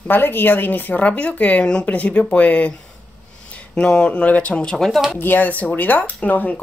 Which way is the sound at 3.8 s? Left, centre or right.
Centre.